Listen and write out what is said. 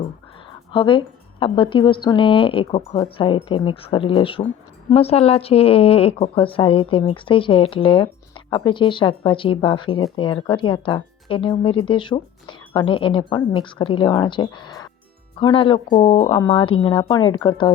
હવે આ બધી વસ્તુને એક વખત સારી રીતે મિક્સ કરી લેશું. મસાલા છે એ એક વખત સારી રીતે મિક્સ થઈ જાય એટલે આપણે જે શાકભાજી બાફીને તૈયાર કર્યા હતા એને ઉમેરી દઈશું અને એને પણ મિક્સ કરી લેવાના છે. ઘણા લોકો આમાં રીંગણા પણ એડ કરતા હોય.